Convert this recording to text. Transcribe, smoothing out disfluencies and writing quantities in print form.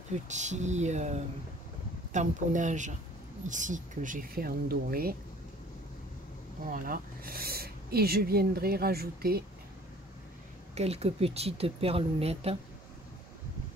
Petit tamponnage ici que j'ai fait en doré. Voilà. Et je viendrai rajouter quelques petites perlounettes.